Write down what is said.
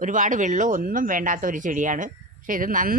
ഒരുപാട് വെള്ളവും ഒന്നും വേണ്ടാത്ത ഒരു ചെടിയാണ്. പക്ഷേ ഇത് നന്നായി.